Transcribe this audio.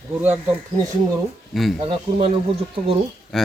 গরু একদম ফিনিশিং গরু, একটা কুরবানির উপযুক্ত গরু।